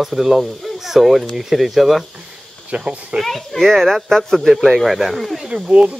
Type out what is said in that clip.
With a long sword and you hit each other. Jousting. Yeah, that's what they're playing right now. You do more than